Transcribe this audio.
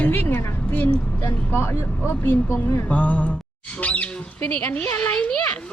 วิ่งอะนะปีนจันเกาะอยู่โอ้ปีนกรงเนี่ย ฟีนิกซ์อันนี้อะไรเนี่ย